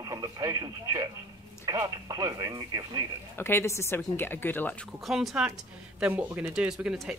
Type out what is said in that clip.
From the patient's chest. Cut clothing if needed. Okay, this is so we can get a good electrical contact. Then what we're going to do is we're going to take